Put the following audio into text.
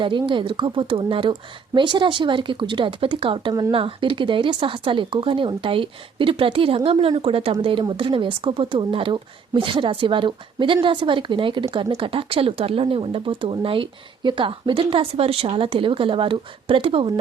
ధైర్యంగా ఎదుర్కోబోతూ ఉన్నారు. మేషరాశి వారికి కుజుడు అధిపతి కావటం వలన వీరికి ధైర్య సాహసాలు ఎక్కువగానే ఉంటాయి. వీరు ప్రతి రంగంలోనూ కూడా తమదైన ముద్రను వేసుకోబోతూ ఉన్నారు. మిథున రాశి వారికి వినాయకుడి కరుణ కటాక్షాలు త్వరలోనే ఉండబోతూ ఉన్నాయి. ఈ యొక్క మిథున రాశి వారు చాలా తెలివి గలవారు, ప్రతిభ ఉన్న.